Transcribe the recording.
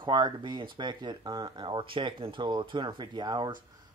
Required to be inspected or checked until 250 hours.